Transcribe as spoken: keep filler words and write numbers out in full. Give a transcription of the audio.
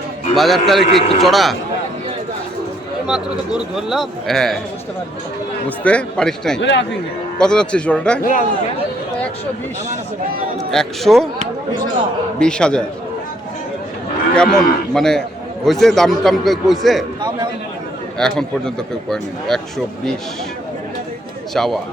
বাজার তাহলে কি একটু চড়া? মাত্র তো গরু ধরলাম। হ্যাঁ, বুঝতে পারিস নাই। কত যাচ্ছে জোড়াটা? একশো বিশ। একশো বিশ হাজার। কেমন মানে হয়েছে দাম টাম কেউ কইছে? এখন পর্যন্ত কেউ কয়নি। একশো বিশ চাওয়া।